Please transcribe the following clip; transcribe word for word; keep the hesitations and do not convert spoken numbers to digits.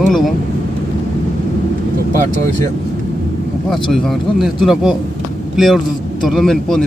Lo ang. Pa choi sia. Pa choi wang thon ne tuna po player tournament po ni.